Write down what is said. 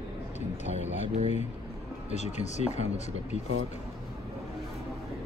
The entire library. As you can see, it kind of looks like a peacock.